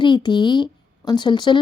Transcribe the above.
ರೀತಿ ಒಂದು ಸ್ವಲ್ಪ ಸ್ವಲ್ಪ.